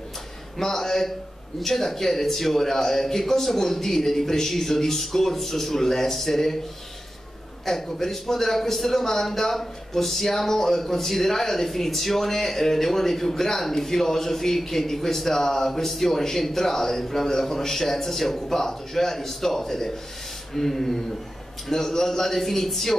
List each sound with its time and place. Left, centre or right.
0.6 s speech: centre
7.6 s speech: centre